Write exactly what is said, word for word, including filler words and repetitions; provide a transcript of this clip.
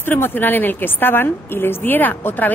Emocional en el que estaban y les diera otra vez.